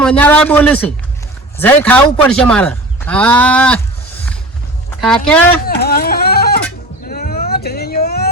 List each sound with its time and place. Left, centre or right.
0.0 s speech: centre
5.0 s speech: centre
5.6 s music: left
7.1 s vehicle: left